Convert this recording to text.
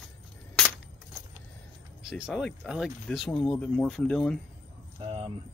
See, so I like this one a little bit more from Dillon.